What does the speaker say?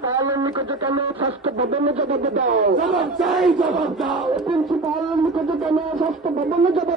নিখোঁজ কেন? স্বাস্থ্য ভবনে জবাব দাও। জবাব চাই, জবাব দাও। প্রিন্সিপাল নিখোঁজ কেন? স্বাস্থ্য ভবনে জবাব।